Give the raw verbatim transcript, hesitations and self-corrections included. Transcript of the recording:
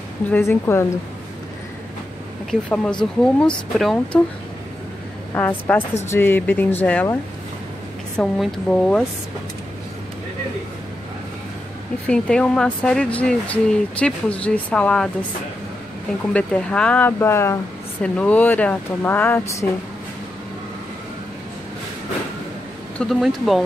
De vez em quando. Aqui o famoso hummus pronto. As pastas de berinjela, que são muito boas. Enfim, tem uma série de, de tipos de saladas. Tem com beterraba, cenoura, tomate. Tudo muito bom.